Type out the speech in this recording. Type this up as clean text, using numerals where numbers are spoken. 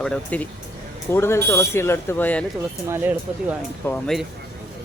അവിടെ ഒത്തിരി കൂടുതൽ തുളസിയുള്ളിടത്ത് പോയാൽ തുളസിമാല എളുപ്പത്തിൽ വാങ്ങിപ്പോകാൻ വരും.